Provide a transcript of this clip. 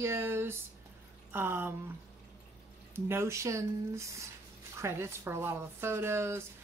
Notions, credits for a lot of the photos.